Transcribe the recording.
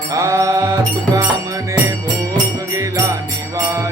आ तुका म्हणे भोग गेला.